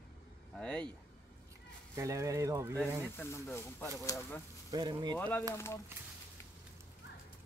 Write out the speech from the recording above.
A ella. Que le hubiera ido bien. Permítame, hombre, compadre, voy a hablar. Permítame. Hola, mi amor.